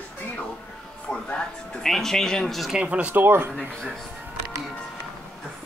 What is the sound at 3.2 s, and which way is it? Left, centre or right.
Speech, right.